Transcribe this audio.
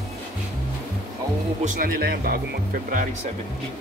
Mauubos na nila yan bago mag February 17.